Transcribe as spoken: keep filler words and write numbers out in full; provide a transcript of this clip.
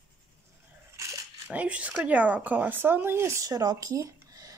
No i wszystko działa. Koła są, no i jest szeroki.